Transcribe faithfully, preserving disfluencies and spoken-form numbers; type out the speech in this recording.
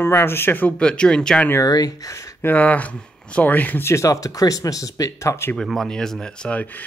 Rails of Sheffield, but during January, uh, sorry, it's just after Christmas, it's a bit touchy with money, isn't it? So.